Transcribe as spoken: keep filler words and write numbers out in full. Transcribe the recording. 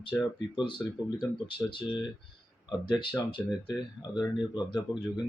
आमच्या people's Republican पक्षाचे अध्यक्ष, आमचे नेते आदरणीय प्राध्यापक जोगेंद्र.